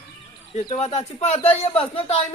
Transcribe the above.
એ તો વાત સાચી, પણ અત્યારે એ બસનો ટાઈમ.